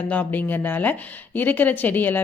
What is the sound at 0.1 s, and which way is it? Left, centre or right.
Speech, left.